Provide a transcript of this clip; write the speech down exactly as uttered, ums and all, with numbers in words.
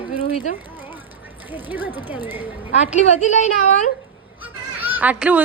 રૂહી તો કેટલી બધી કેન્ડી. આટલી બધી લઈને આવવાનું, આટલું.